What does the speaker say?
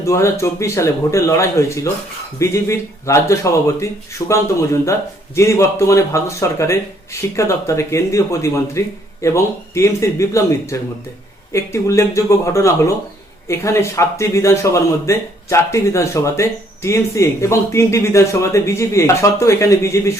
2024 সালে ভোটের লড়াই হয়েছিল বিজেপির রাজ্য সভাপতি সুকান্ত মজুমদার, যিনি বর্তমানে ভারত সরকারের শিক্ষা দপ্তরের কেন্দ্রীয় প্রতিমন্ত্রী, এবং টিএমসির বিপ্লব মিত্রের মধ্যে। একটি উল্লেখযোগ্য ঘটনা হলো, এখানে 7টি বিধানসভার মধ্যে 4টি বিধানসভাতে টিএমসি এবং 3টি বিধানসভাতে বিজেপি। তা সত্ত্বেও এখানে বিজেপি।